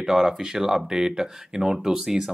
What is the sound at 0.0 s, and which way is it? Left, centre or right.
Speech, centre.